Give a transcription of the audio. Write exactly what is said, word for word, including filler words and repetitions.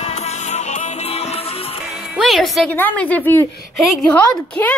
Wait a second, that means if you hit hard the